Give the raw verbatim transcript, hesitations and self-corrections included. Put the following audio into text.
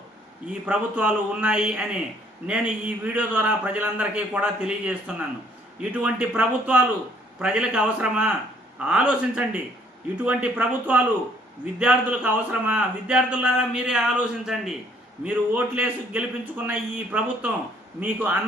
ఈ ప్రభుత్వాలు ఉన్నాయి అని నేను ఈ వీడియో ద్వారా ప్రజలందరికీ కూడా తెలియజేస్తున్నాను. ఇటువంటి ప్రభుత్వాలు ప్రజలకు అవసరమా? ఆలోచించండి. ఇటువంటి ప్రభుత్వాలు విద్యార్థులకు అవసరమా? విద్యార్థులారా, మీరే ఆలోచించండి. మీరు ఓట్లేసి గెలిపించుకున్న ఈ ప్రభుత్వం మీకు అన్న.